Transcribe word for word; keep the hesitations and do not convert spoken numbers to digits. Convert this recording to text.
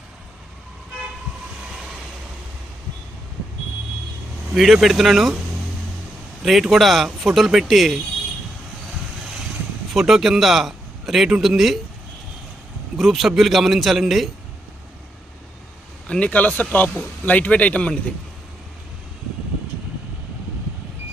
Video పెడుతున్నాను. Rate కూడా ఫోటోలు పెట్టి ఫోటో కింద రేటు ఉంటుంది. గ్రూప్ సభ్యులు గమనించాలండి. అన్ని colours top, light weight item అండి ఇది.